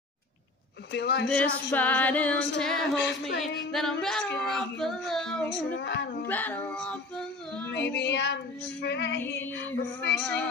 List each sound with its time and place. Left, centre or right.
0.9 s female singing: left
1.2 s female singing: centre
3.3 s speech: centre
5.8 s female singing: left
6.2 s female singing: centre
7.7 s female singing: left
9.2 s female singing: centre
9.5 s female singing: left
10.2 s speech: centre